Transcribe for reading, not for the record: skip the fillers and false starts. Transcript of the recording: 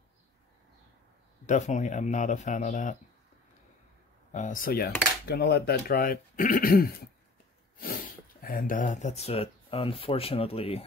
Definitely, I'm not a fan of that. So yeah, gonna let that dry. And that's it. Unfortunately,